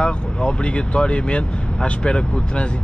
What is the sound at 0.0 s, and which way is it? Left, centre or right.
Speech, left.